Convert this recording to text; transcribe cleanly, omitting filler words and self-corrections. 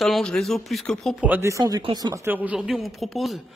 Challenge réseau plus que pro pour la défense du consommateur. Aujourd'hui, on vous propose